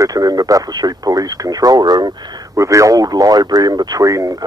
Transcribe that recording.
Sitting in the Bethel Street Police Control Room with the old library in between.